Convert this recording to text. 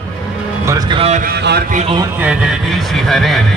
और उसके बाद आरती ओम जय जगदीश हरे।